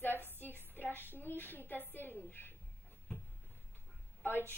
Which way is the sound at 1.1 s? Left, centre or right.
Left.